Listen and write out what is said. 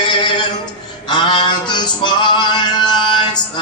At the twilight's.